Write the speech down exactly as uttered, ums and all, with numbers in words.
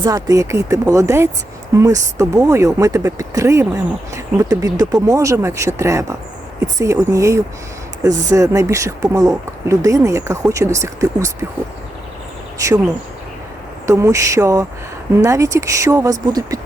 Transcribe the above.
Який ти молодець, ми з тобою, ми тебе підтримуємо, ми тобі допоможемо, якщо треба. І це є однією з найбільших помилок людини, яка хоче досягти успіху. Чому? Тому що навіть якщо вас будуть